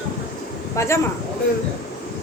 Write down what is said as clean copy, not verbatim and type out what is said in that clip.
পাজামা।